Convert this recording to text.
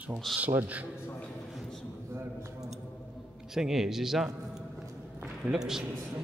It's all sludge. Thing is, is that it looks.